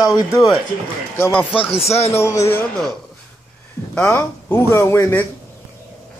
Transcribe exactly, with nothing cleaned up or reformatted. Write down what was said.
How we do it? Got my fucking son over here, though. Huh? Who gonna win, nigga?